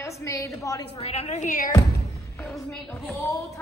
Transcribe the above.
It was me. The body's right under here. It was me the whole time.